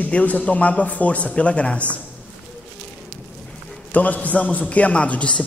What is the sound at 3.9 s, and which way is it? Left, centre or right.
A man's voice, left.